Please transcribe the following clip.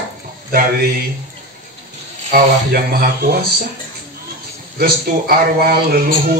Dari Allah yang Maha Kuasa, restu arwah leluhur.